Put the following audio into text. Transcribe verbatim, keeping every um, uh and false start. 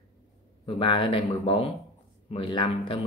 mười ba tới đây mười bốn, mười lăm tới.